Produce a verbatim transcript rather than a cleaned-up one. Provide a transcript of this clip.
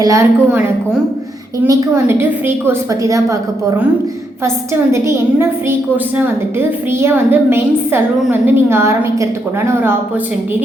எல்லாருக்கும் வணக்கம். இன்றைக்கும் வந்துட்டு ஃப்ரீ கோர்ஸ் பற்றி தான் பார்க்க போகிறோம். ஃபஸ்ட்டு வந்துட்டு என்ன ஃப்ரீ கோர்ஸ்னால் வந்துட்டு ஃப்ரீயாக வந்து மென்ஸ் சலூன் வந்து நீங்கள் ஆரம்பிக்கிறதுக்கு உண்டான ஒரு ஆப்பர்ச்சுனிட்டி.